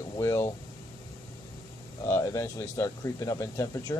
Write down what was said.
Will eventually start creeping up in temperature.